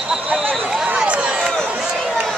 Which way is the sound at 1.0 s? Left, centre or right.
Right.